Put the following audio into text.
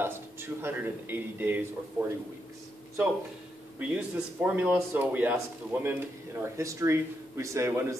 Last 280 days or 40 weeks. So we use this formula, so we ask the woman in our history, we say, when is